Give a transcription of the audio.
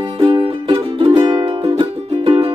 (no speech)